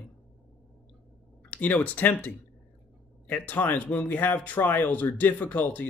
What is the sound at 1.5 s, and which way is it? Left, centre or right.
Speech, centre.